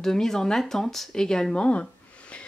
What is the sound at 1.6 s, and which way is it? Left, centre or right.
Speech, left.